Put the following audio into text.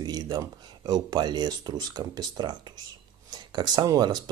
Видом Eupalaestrus campestratus. Как самого.